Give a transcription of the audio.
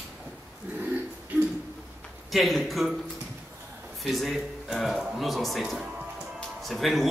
Tel que faisaient nos ancêtres. C'est vrai, nous.